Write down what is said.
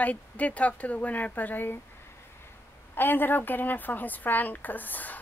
I did talk to the winner, but I ended up getting it from his friend because